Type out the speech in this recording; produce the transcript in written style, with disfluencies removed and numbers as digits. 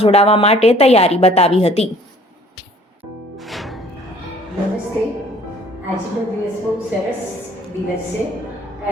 જોડાવા માટે તૈયારી બતાવી હતી. નમસ્તે. આજનો દિવસ બહુ સરસ દિવસ છે.